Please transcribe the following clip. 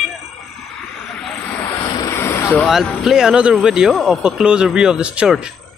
So I'll play another video of a closer view of this church.